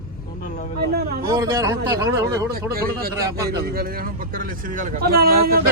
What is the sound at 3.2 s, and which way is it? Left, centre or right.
Speech, centre.